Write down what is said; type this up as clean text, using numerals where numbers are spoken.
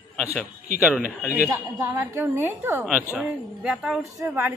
আচ্ছা, কি কারণে আজকে? জানার কেউ নেই তো। আচ্ছা। ওই ব্যথা উঠছে বাড়ি।